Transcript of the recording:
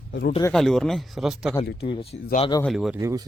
रोटऱ्या खालीवर नाही, रस्ता खाली, तू अशी जागा खालीवर देऊ.